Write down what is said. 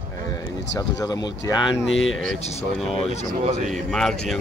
È iniziato già da molti anni e ci sono, diciamo così, margini.